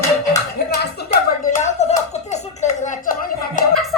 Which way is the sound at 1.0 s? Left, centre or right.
Left.